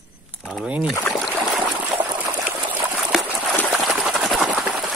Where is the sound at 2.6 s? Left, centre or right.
Right.